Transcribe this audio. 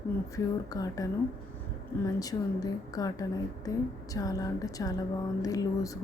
Pure cotton మంచిగా ఉంది. Cotton అయితే చాలా అంటే చాలా బాగుంది. లూజ్.